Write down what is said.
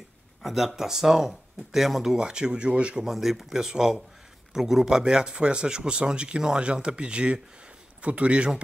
Adaptação, o tema do artigo de hoje que eu mandei para o pessoal, para o grupo aberto, foi essa discussão de que não adianta pedir futurismo.